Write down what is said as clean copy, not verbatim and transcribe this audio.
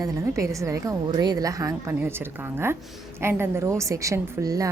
சின்னதுலேருந்து பெருசு வரைக்கும் ஒரே இதில் ஹேங் பண்ணி வச்சுருக்காங்க. அண்ட் அந்த ரோ செக்ஷன் ஃபுல்லாக.